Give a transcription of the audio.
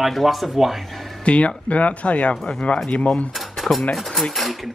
My glass of wine. Did I not tell you I've invited your mum to come next week? You can.